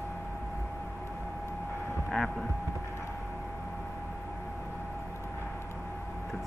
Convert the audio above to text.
App nữa. Thực.